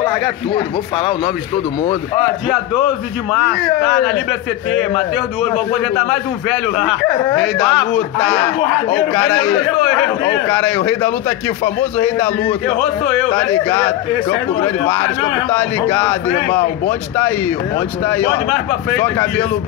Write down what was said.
Largar tudo, vou falar o nome de todo mundo. Ó, dia 12 de março, tá? Na Libra CT, Matheus do Ouro, vou aposentar mais um velho lá. Rei da luta. Ó o cara aí. Ó o cara aí, o rei da luta aqui, o famoso rei da luta. Errou sou eu. Tá ligado? Campo Grande, vários, Campo tá ligado, irmão. O bonde tá aí, o bonde tá aí, ó. Bonde mais pra frente. Só cabelo.